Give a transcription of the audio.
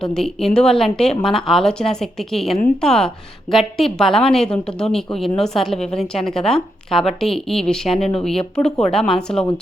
ఉంటుంది. ఎందువల్లంటే మన ఆలోచన శక్తికి ఎంత గట్టి బలం అనేది ఉంటుందో నీకు ఎన్నోసార్లు వివరించాను కదా. కాబట్టి ఈ విషయాన్ని నువ్వు ఎప్పుడు కూడా మనసులో ఉంచు.